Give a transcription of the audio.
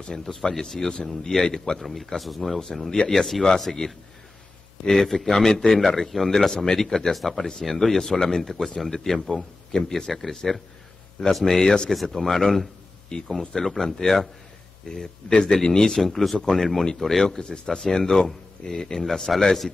400 fallecidos en un día y de 4.000 casos nuevos en un día, y así va a seguir. Efectivamente, en la región de las Américas ya está apareciendo y es solamente cuestión de tiempo que empiece a crecer. Las medidas que se tomaron, y como usted lo plantea, desde el inicio, incluso con el monitoreo que se está haciendo en la sala de